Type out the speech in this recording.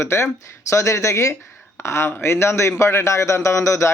So ಅದೇ ರೀತಿಯಾಗಿ ಇನ್ನೊಂದು ಇಂಪಾರ್ಟೆಂಟ್ ಆದಂಥ ಒಂದು.